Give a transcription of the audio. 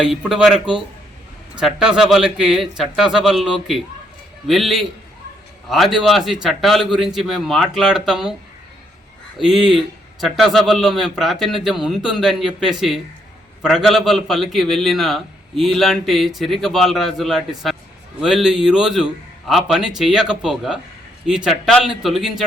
ఇప్పటి వరకు చట్టసభల్లోకి వెళ్ళి ఆదివాసీ చట్టాల గురించి మేము మాట్లాడతాము, ఈ చట్టసభల్లో మేము ప్రాతినిధ్యం ఉంటుందని చెప్పేసి ప్రగల్భాలు పలికి వెళ్ళిన ఇలాంటి చిరిక బాలరాజు లాంటి వీళ్ళు ఈరోజు ఆ పని చేయకపోగా ఈ చట్టాలని తొలగించడం.